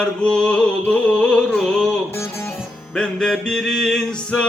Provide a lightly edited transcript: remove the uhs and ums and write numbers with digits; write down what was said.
Bulurum. Ben de bir insan.